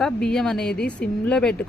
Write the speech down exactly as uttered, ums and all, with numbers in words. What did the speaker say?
బియ్యం అనేది సిమ్లో పెట్టు.